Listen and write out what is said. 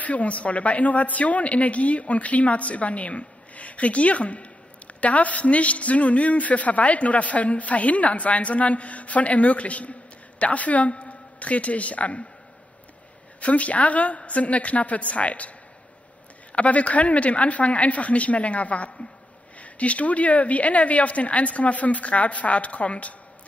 Führungsrolle bei Innovation, Energie und Klima zu übernehmen. Regieren darf nicht synonym für Verwalten oder Verhindern sein, sondern von Ermöglichen. Dafür trete ich an. 5 Jahre sind eine knappe Zeit. Aber wir können mit dem Anfang einfach nicht mehr länger warten. Die Studie, wie NRW auf den 1,5 Grad Pfad kommt,